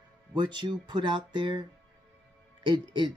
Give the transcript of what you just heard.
What you put out there, it